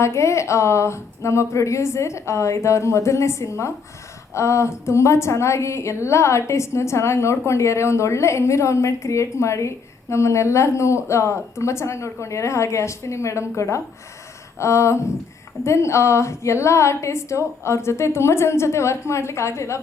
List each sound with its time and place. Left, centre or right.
0.0 s a woman's voice: left